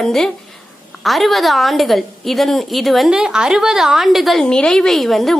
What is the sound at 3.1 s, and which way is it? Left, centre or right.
A woman's voice, centre.